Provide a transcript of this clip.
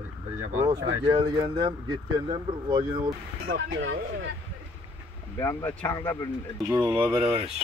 Birga borib Rosti kelgandan, ketgandan bir vajina bo'lib. Bu yoqda changda bir Zo'r beraver.